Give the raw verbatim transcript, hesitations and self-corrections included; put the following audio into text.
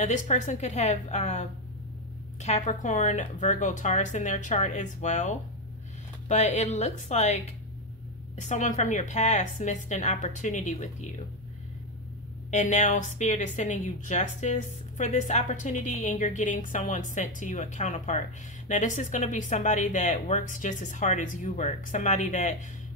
Now, this person could have uh, Capricorn, Virgo, Taurus in their chart as well. But it looks like someone from your past missed an opportunity with you. And now Spirit is sending you justice for this opportunity, and you're getting someone sent to you, a counterpart. Now, this is gonna be somebody that works just as hard as you work. Somebody that